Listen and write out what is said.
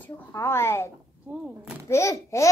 Too hot. Boo.